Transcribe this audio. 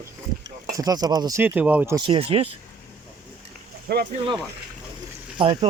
Przepraszam bardzo, czyje te ławy to czyjeś jest? Trzeba pilnować. Ale to.